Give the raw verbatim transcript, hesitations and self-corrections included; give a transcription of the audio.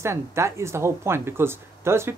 That is the whole point, because those people.